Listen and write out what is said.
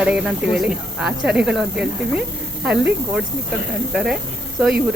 ಕಡೆ ಏನಂತೀವಿ ಹೇಳಿ? ಆಚಾರ್ಯಗಳು ಅಂತ ಹೇಳ್ತೀವಿ. ಅಲ್ಲಿ ಗೋಲ್ಡ್ ಸ್ಮಿತ್ ಅಂತ ಅಂತಾರೆ. ಸೊ ಇವರು.